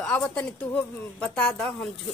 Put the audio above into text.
अब तनी तूहो बता द हम।